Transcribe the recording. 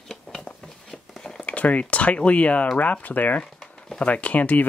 It's very tightly wrapped there that I can't even